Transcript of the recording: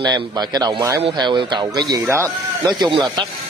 Anh em và cái đầu máy muốn theo yêu cầu cái gì đó, nói chung là tất.